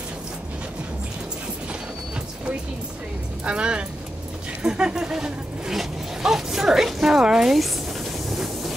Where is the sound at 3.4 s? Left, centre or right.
Centre.